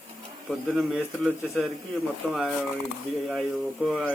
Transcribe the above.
పొద్దున్న మేస్త్రులు వచ్చేసరికి మొత్తం ఒక్కో.